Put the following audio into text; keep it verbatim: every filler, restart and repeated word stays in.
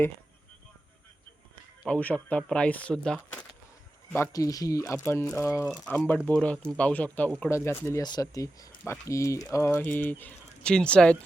पाहू शकता प्राईससुद्धा. बाकी ही आपण आंबट बोरं तुम्ही पाहू शकता, उकडत घातलेली असतात ती. बाकी ही चिंच आहेत.